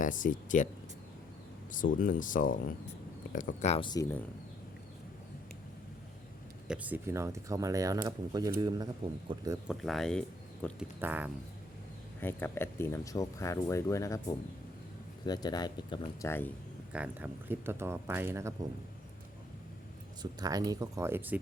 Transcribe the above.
847 012 แล้วก็ 941 FC พี่น้องที่เข้ามาแล้วนะครับผมก็อย่าลืมนะครับผมกด love กดไลค์กดติดตาม ให้กับแอดตีนำโชคพารวยด้วยนะครับผม เพื่อจะได้เป็นกำลังใจในการทำคลิปต่อๆไปนะครับผม สุดท้ายนี้ก็ขอ FC